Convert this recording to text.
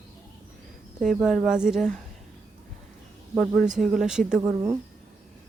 তো এবার বাজিরা বটবটি ছইগুলো সিদ্ধ করব।